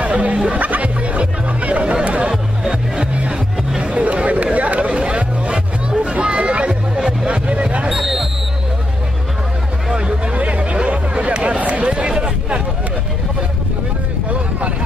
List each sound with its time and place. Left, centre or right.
0.0 s music: right
3.8 s chatter: right
6.2 s hubbub: right
7.0 s music: right
7.9 s basketball bounce: centre
9.9 s music: right
10.3 s a sound: right